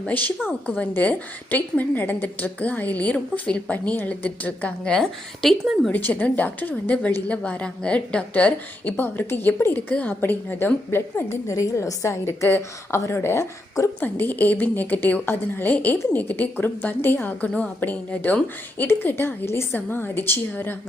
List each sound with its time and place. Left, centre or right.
0.0 s a woman's voice: left
5.9 s a woman's voice: left
14.0 s a woman's voice: left